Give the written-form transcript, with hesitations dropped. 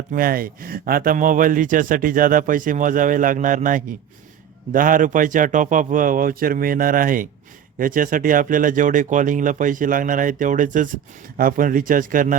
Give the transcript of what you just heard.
बातमी आहे. आता मोबाईल रिचार्जसाठी जादा पैसे मोजावे लागणार नाही. 10 रुपयाच्या top up voucher मिळणार आहे. याच्यासाठी आपल्याला जेवढे कॉलिंगला पैसे लागणार आहेत, तेवढेच आपण रिचार्ज करणार.